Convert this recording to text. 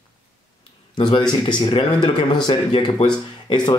Nos va a decir que si realmente lo queremos hacer, ya que pues esto va